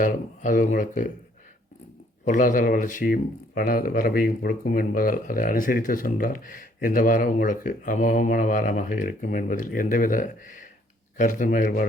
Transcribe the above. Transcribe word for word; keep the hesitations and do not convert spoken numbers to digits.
அது உங்களுக்கு பொருளாதார வளர்ச்சியும் பண வரவையும் கொடுக்கும் என்பதால் அதை அனுசரித்து சென்றால் இந்த வாரம் உங்களுக்கு அமோகமான வாரமாக இருக்கும் என்பதில் எந்தவித கருத்து வேறுபாடு.